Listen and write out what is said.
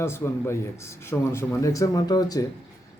One by x সমান সমান এক্সের মানটা হচ্ছে।